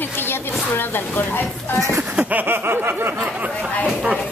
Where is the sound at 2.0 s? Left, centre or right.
Right.